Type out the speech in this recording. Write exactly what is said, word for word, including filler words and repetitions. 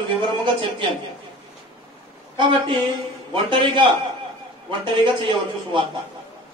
వివరముగా చెప్పాను. కాబట్టి ఒంటరిగా ఒంటరిగా చేయవచ్చు సువార్త.